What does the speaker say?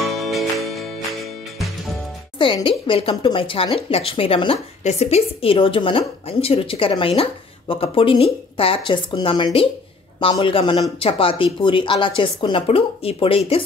నమస్తే అండి, welcome to my channel Lakshmi Ramana recipes. ఈరోజు మనం మంచి రుచికరమైన ఒక పొడిని తయారు చేసుకుందామండి. మామూలుగా మనం చపాతీ, పూరి అలా చేసుకున్నప్పుడు ఈ పొడి అయితే